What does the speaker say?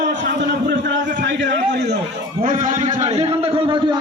সান্ত্বনা পুরস্কার আছে, সাইডে দাঁড় করিয়ে দাও। এখানটা খোল বাজু।